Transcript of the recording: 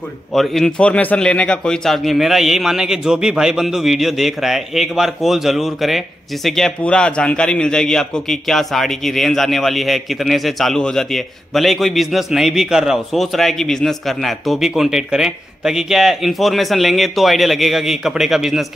और इन्फॉर्मेशन लेने का कोई चार्ज नहीं है। मेरा यही मानना है कि जो भी भाई बंधु वीडियो देख रहा है एक बार कॉल जरूर करें, जिससे क्या है पूरा जानकारी मिल जाएगी आपको कि क्या साड़ी की रेंज आने वाली है, कितने से चालू हो जाती है। भले ही कोई बिजनेस नहीं भी कर रहा हो, सोच रहा है कि बिजनेस करना है तो भी कॉन्टेक्ट करें, ताकि क्या है इन्फॉर्मेशन लेंगे तो आइडिया लगेगा कि कपड़े का बिजनेस।